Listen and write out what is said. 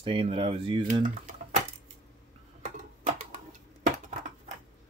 Stain that I was using.